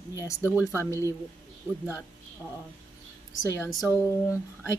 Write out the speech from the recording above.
Yes, the whole family would not. Oo. So, yan. So, I